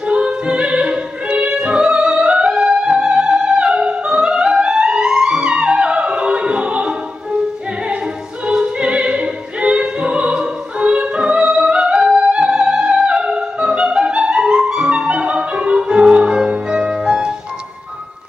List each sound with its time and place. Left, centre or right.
0.0 s opera: centre
8.5 s opera: right